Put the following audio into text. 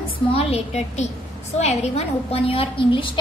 Small letter T. So everyone open your English.